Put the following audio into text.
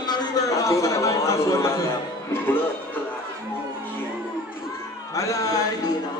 Blood clot. Alright.